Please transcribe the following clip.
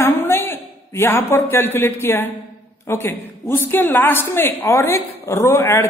हमने यहां पर कैलकुलेट किया है। ओके, उसके लास्ट में और एक रो ऐड।